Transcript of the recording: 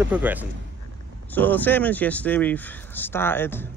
Progressing. So same as yesterday, we've started.